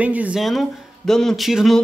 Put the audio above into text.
Bem dizendo, dando um tiro